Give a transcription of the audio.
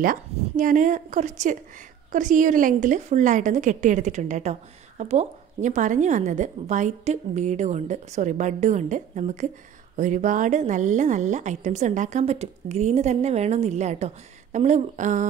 ഞാൻ കുറച്ച് ഈ ഒരു ലെങ്തിൽ ഫുള്ളായിട്ടൊന്ന് കെട്ടിയെടുത്തിട്ടുണ്ട് കേട്ടോ. അപ്പോൾ ഞാൻ പറഞ്ഞു വന്നത് വൈറ്റ് ബീഡ് കൊണ്ട്, സോറി ബഡ് കൊണ്ട് നമുക്ക് ഒരുപാട് നല്ല നല്ല ഐറ്റംസ് ഉണ്ടാക്കാൻ പറ്റും. ഗ്രീന് തന്നെ വേണമെന്നില്ല കേട്ടോ. നമ്മൾ